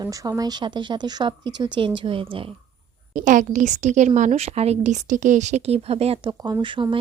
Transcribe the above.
সময়ের সাথে সাথে সব কিছু চেঞ্জ হয়ে যায়। এক ডিস্ট্রিক্টের মানুষ আরেক ডিস্ট্রিক্টে এসে কিভাবে এত কম সময়ে।